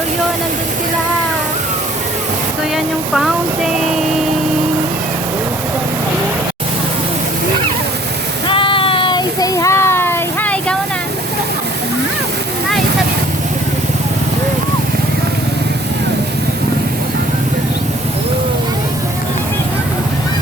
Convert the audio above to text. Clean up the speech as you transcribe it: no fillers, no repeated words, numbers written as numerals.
Yun, nandun sila. So, yan yung fountain. Hi! Say hi! Hi, ikaw na. Hi, sabi.